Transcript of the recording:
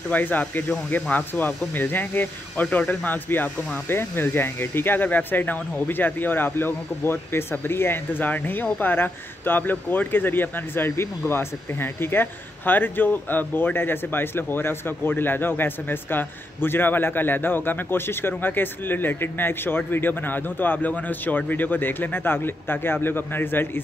Wise आपके जो होंगे मार्क्स वो आपको मिल जाएंगे और टोटल मार्क्स भी आपको वहाँ पे मिल जाएंगे, ठीक है। अगर वेबसाइट डाउन हो भी जाती है और आप लोगों को बहुत बेसब्री है, इंतज़ार नहीं हो पा रहा, तो आप लोग कोड के ज़रिए अपना रिज़ल्ट भी मंगवा सकते हैं, ठीक है। हर जो बोर्ड है, जैसे 22 लाहौर है उसका कोड अलहदा होगा, SMS का, गुजरांवाला का अलहदा होगा। मैं कोशिश करूँगा कि इस रिलेटेड मैं एक शॉर्ट वीडियो बना दूँ, तो आप लोगों ने उस शॉर्ट वीडियो को देख लेना है ताकि आप लोग अपना रिज़ल्ट।